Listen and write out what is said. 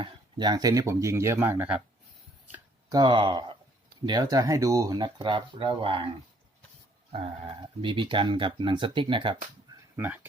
ยางเส้นนี้ผมยิงเยอะมากนะครับ ก็ เดี๋ยวจะให้ดูนะครับระหว่าง บีบีกันกับหนังสติ๊กนะครับ นะ